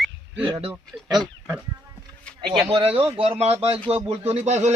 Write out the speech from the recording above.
તું હેડો. ચાલ. અમારે જો ગોરમાળા પાસે કોઈ બોલતો નહીં પાછો.